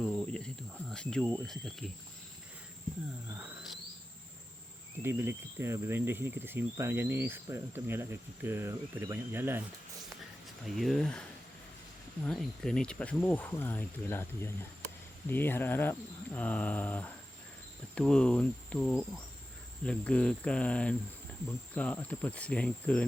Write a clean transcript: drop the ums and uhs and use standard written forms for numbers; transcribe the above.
Je situ. Sejuk rasa kaki. Jadi bila kita bandage ni, kita simpan macam ni supaya untuk mengelakkan kita daripada banyak berjalan, supaya ankle ni cepat sembuh. Itulah tujuannya. Jadi harap-harap petua untuk legakan bengkak ataupun terseliuh ankle.